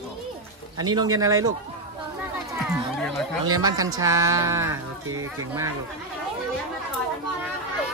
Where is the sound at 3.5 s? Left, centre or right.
Centre.